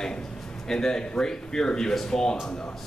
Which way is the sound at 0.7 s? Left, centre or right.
Centre.